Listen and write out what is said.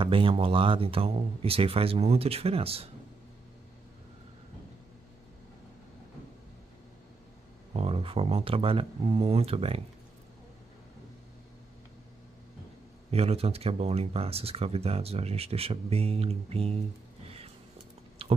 Bem amolado, então isso aí faz muita diferença. Olha, o formão trabalha muito bem. E olha o tanto que é bom limpar essas cavidades, ó, a gente deixa bem limpinho.